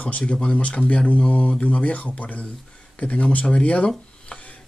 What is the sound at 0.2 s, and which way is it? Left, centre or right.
A man's voice, centre.